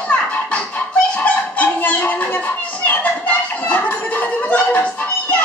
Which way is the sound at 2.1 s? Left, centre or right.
Left.